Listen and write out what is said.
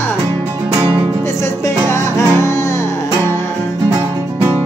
Desespera.